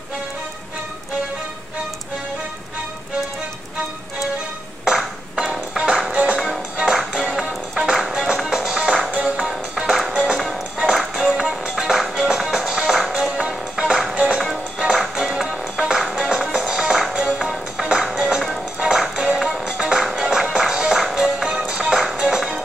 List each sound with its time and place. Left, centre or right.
4.8 s music: centre
9.5 s music: centre